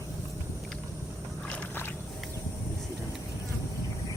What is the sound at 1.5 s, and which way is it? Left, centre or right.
Boat, left.